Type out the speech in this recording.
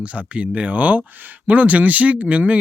4P인데요. 물론 정식 명명이